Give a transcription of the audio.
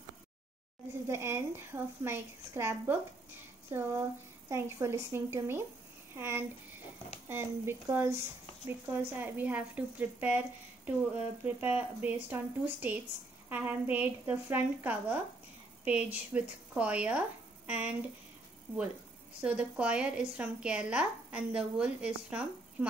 This is the end of my scrapbook. So thank you for listening to me. And because we have to prepare based on two states, I have made the front cover page with coir and wool. So the coir is from Kerala and the wool is from Himachal.